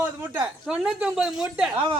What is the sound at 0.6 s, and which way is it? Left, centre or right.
Speech, centre.